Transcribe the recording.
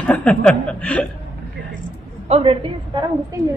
Oh, berarti sekarang Gusti.